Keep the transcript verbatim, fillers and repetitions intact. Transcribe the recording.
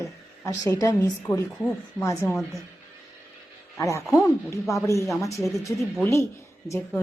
আর সেইটা মিস করি খুব মাঝে মধ্যে। আর এখন ওরে বাবরে, আমার ছেলেদের যদি বলি যে।